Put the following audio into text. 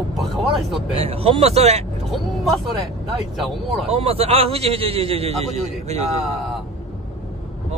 バカ笑いしとって。ほんまそれ。ほんまそれ。大ちゃんおもろい。ほんまそれ。あ、富士富士富士富士富士。あ、富士富士。富士。あ。